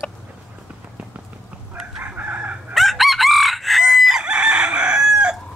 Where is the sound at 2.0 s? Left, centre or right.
Right.